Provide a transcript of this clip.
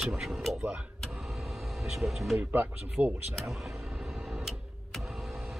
Too much of a bother. This will be able to move backwards and forwards now.